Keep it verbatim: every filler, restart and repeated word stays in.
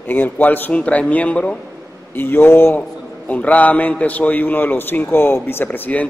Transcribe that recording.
En el cual Suntracs es miembro y yo honradamente soy uno de los cinco vicepresidentes.